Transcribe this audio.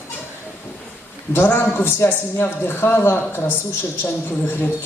До ранку вся сім'я вдихала красу Шевченкових рядків.